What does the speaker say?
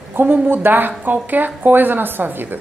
Como mudar qualquer coisa na sua vida.